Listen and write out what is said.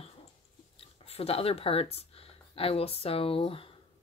For the other parts, I will sew.